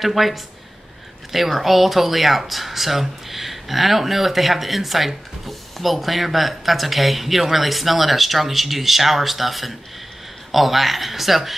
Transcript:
Wipes, but they were all totally out. So, and I don't know if they have the inside bowl cleaner, but that's okay. You don't really smell it as strong as you do the shower stuff and all that. So.